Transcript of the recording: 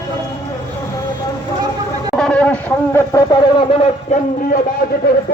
সঙ্গে প্রতারণামূলক কেন্দ্রীয় বাজেটের।